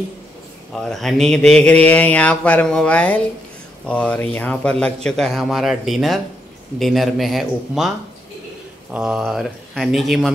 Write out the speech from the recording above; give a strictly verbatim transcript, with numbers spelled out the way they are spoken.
और हनी देख रही है यहाँ पर मोबाइल। और यहाँ पर लग चुका है हमारा डिनर। डिनर में है उपमा और हनी की मम्मी।